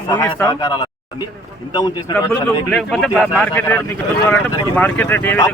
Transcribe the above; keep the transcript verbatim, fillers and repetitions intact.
భూమి ఇస్తాం. సహకారాలు ఇంతకుముందు చేసినటువంటి డబ్బులు లేకపోతే మార్కెట్ రేట్ మీకు డబ్బులు కావాలంటే ఇప్పుడు మార్కెట్ రేట్ ఏ విధంగా.